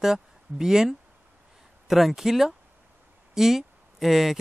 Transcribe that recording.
Bien, tranquila y que